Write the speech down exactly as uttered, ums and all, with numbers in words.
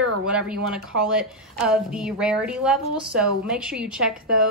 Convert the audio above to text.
Or whatever you want to call it, of the rarity level. So make sure you check those.